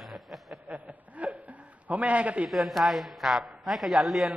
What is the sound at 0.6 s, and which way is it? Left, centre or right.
Chuckle, right.